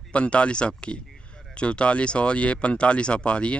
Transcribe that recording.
45 up की, 44 और ये 45 अप आ रही है।